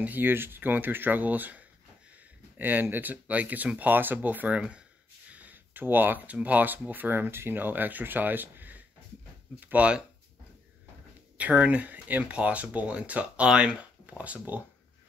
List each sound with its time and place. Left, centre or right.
0.0 s speech: right
5.3 s a sound: right
6.3 s speech: right
11.3 s speech: right